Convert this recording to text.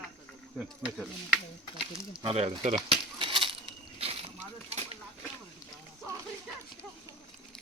चल, चला. चला.